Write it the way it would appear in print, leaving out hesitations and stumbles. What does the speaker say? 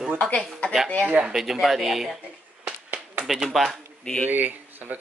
Oke, hati-hati ya. Sampai jumpa di Yoi, sampai.